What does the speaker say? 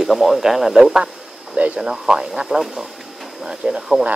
Chỉ có mỗi cái là đấu tắt để cho nó khỏi ngắt lốc thôi, chứ nó không làm.